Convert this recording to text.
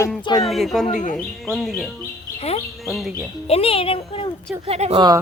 কোন দিকে, কোন দিকে, কোন দিকে? হ্যাঁ, কোন দিকে? এনে এরকম করে উঁচু করে। ও।